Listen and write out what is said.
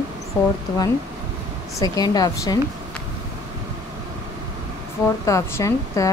Fourth one second option, fourth option third.